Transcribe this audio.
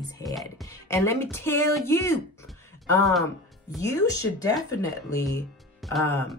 Head. And let me tell you, you should definitely